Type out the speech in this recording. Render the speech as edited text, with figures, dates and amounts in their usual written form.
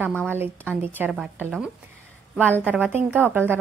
అమ్మ వాళ్ళు అందించారు బట్టలు. వాళ్ళ తర్వాత ఇంకా ఒకళ్ళ తర్వాత.